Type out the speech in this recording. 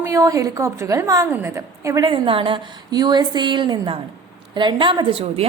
ഹെലികോപ്റ്ററുകൾ വാങ്ങുന്നത്. എവിടെ നിന്നാണ്? USAയിൽ നിന്നാണ്. രണ്ടാമത്തെ ചോദ്യം.